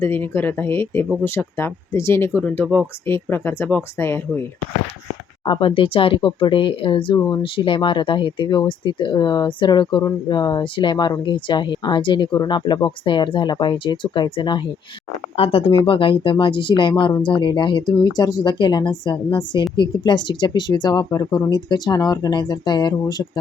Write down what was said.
पद्धतीने करत आहे ते बघू शकता, जेणेकरून तो बॉक्स एक प्रकारचा बॉक्स तयार होईल. आपण ते चारी कपडे जुळवून शिलाई मारत आहे, ते व्यवस्थित सरळ करून शिलाई मारून घ्यायचे आहे, जेणेकरून आपला बॉक्स तयार झाला पाहिजे, चुकायचं नाही. आता तुम्ही बघा, इथं माझी शिलाई मारून झालेली आहे. तुम्ही विचारसुद्धा केला नसेल की प्लॅस्टिकच्या पिशवीचा वापर करून इतकं छान ऑर्गनायझर तयार होऊ शकतं.